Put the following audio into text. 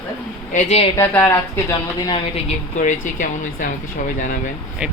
এই যে এটা তার আজকে জন্মদিনে আমি এটা গিফট করেছি, কেমন হয়েছে আমাকে সবাই জানাবেন।